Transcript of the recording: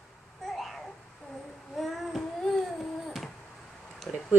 これプ